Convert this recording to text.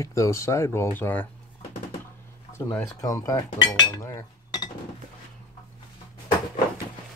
Those sidewalls are. It's a nice compact little one there.